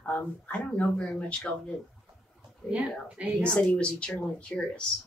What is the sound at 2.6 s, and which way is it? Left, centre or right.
Speech, left.